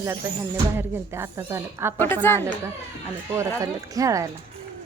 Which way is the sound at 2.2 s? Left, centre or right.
Centre.